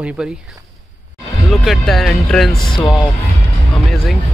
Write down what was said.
वहीं पर ही। Look at the entrance, wow, amazing.